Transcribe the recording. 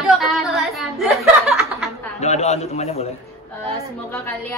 Doa-doa untuk temannya boleh. Semoga kalian.